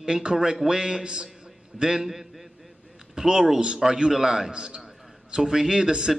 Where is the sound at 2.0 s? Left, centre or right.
Centre.